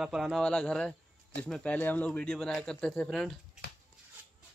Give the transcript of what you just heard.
पुराना वाला घर है जिसमें पहले हम लोग वीडियो बनाया करते थे फ्रेंड।